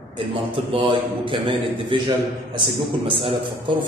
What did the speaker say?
ال multiply وكمان ال division. هسيب لكم المسألة تفكروا.